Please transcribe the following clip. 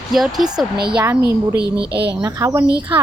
เยอะที่สุดในย่านมีนบุรีนี้เองนะคะ วันนี้ค่ะ